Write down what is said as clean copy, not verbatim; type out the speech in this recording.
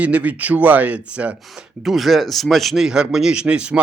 Не відчувається. Дуже смачний гармонічний смак.